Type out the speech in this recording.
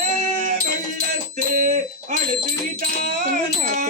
வெள்ளத்து அழுத்து விட்டான்.